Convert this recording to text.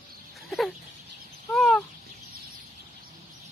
Oh.